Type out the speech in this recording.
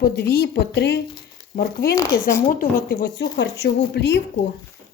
По дві, по три морквинки замотувати в оцю харчову плівку.